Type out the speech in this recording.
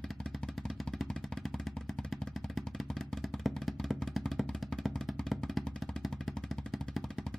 (no speech)